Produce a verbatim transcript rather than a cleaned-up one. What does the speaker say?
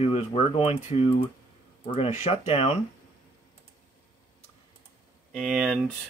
Do is we're going to we're going to shut down, and